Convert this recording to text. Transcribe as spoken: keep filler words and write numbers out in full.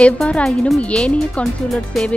எவ்வாறாயினும் ஏனைய கொன்சுலர் சேவை.